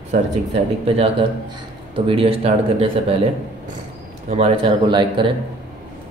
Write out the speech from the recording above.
Searching setting पे जाकर। तो वीडियो स्टार्ट करने से पहले हमारे चैनल को लाइक करें।